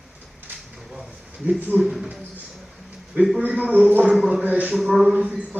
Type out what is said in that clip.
Відсутні. Відповідно, ми говоримо про те, що правові підстави.